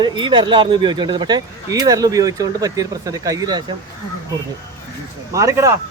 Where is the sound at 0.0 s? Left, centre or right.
Centre.